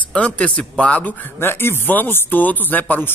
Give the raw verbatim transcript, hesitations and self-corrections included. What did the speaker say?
Antecipado, né? E vamos todos, né, para o